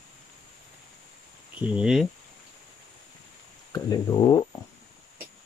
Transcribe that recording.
Okey. Buka elok-elok.